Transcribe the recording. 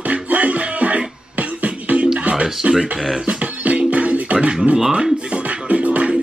Oh, that's straight pass. Are these Mulans?